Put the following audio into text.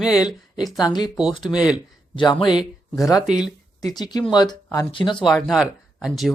मिळेल, एक चांगली पोस्ट मिळेल, ज्यामुळे घरातील तिची किंमत आणखीनच वाढणार. आणि जेव्हा